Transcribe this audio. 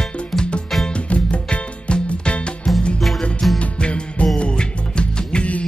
Even though them think them bold, we.